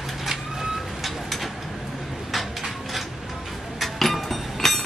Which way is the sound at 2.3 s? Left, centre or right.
Centre.